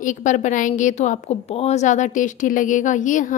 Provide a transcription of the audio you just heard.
एक बार बनाएंगे तो आपको बहुत ज़्यादा टेस्टी लगेगा। ये।